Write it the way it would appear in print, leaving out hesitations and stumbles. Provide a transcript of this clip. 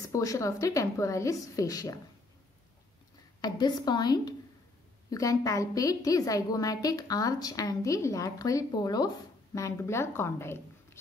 Exposure of the temporalis fascia. At this point, you can palpate the zygomatic arch and the lateral pole of mandibular condyle.